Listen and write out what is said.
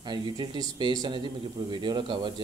And utility space అనేది మీకు ఇప్పుడు వీడియోలో కవర్.